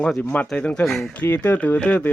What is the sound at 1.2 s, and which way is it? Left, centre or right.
Speech, left.